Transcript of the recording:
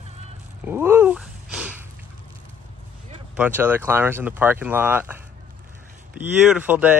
Woo! Bunch of other climbers in the parking lot. Beautiful day.